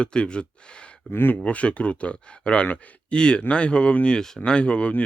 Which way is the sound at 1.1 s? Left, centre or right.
Left.